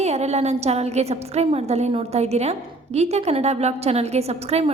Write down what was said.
ಯಾರೆಲ್ಲ ನನ್ನ ಚಾನಲ್ಗೆ ಸಬ್ಸ್ಕ್ರೈಬ್ ಮಾಡ್ದಲೇ ನೋಡ್ತಾ ಇದ್ದೀರಾ, ಗೀತಾ ಕನ್ನಡ ಬ್ಲಾಗ್ ಚಾನಲ್ಗೆ ಸಬ್ಸ್ಕ್ರೈಬ್.